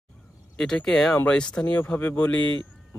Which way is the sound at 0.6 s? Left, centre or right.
Centre.